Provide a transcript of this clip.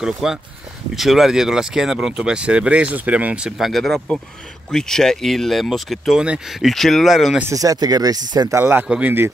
Eccolo qua, il cellulare dietro la schiena pronto per essere preso, speriamo non si infanga troppo. Qui c'è il moschettone, il cellulare è un S7 che è resistente all'acqua, quindi